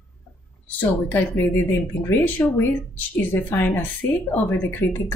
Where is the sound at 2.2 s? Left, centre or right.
Left.